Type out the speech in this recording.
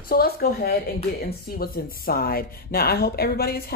So let's go ahead and get and see what's inside. Now, I hope everybody is